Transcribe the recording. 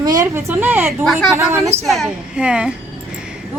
মেয়ের পেছনে দুইখানা মানুষ লাগে। হ্যাঁ।